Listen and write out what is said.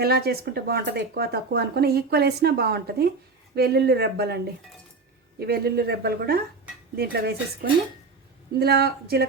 ఎలా చేసుకుంటే బాగుంటుంది, ఎక్కువ తక్కువ అనుకుని ఈక్వల్ వేసినా బాగుంటుంది. వెల్లుల్లి రెబ్బలండి, ఈ వెల్లుల్లి రెబ్బలు కూడా దీంట్లో వేసేసుకొని ఇందులో జీలకర్ర.